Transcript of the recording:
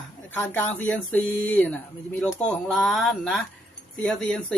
คานกลาง CNC นะมันจะมีโลโก้ของร้านนะ CNC.